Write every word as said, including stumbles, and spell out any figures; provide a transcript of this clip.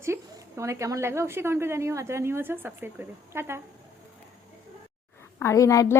তোমাদের কেমন লাগলো অবশ্যই কমেন্ট করে জানিও, আর যারা নিউ আছো সাবস্ক্রাইব করে দিও। টাটা। আর এই নাইট।